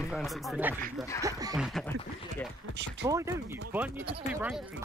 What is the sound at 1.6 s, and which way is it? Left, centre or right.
Speech, centre.